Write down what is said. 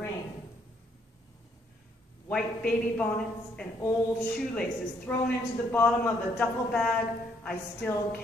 Rain. White baby bonnets and old shoelaces thrown into the bottom of a duffel bag I still